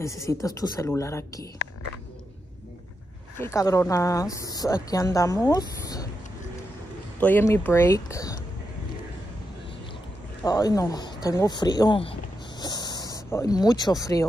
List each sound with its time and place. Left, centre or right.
0.0 s speech: centre
3.3 s a woman's voice: centre
7.2 s speech: centre
10.4 s speech: centre